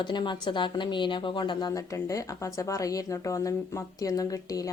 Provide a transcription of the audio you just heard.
അതിന് മച്ചതാക്കണ മീനൊക്കെ കൊണ്ടുവന്ന് തന്നിട്ടുണ്ട്. അപ്പം അച്ഛ പറയായിരുന്നു കേട്ടോ, ഒന്നും മത്തിയൊന്നും കിട്ടിയില്ല.